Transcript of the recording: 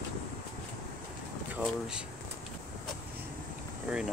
Covers. Very nice.